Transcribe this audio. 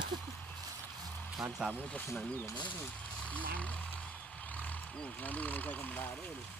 พานสามก็จะขนาดนี้เหรอมั้ง โอ้งานนี้ไม่ใช่ธรรมดาเด้อนี่